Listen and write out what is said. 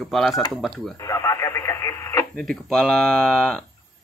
Kepala 142. Ini di kepala.